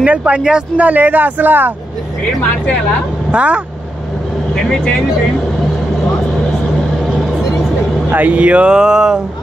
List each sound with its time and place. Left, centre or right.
0.0 s speech: centre
3.3 s speech: centre
8.1 s speech: right